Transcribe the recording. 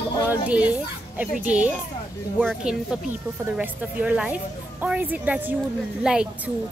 All day, every day, working for people for the rest of your life? Or is it that you would like to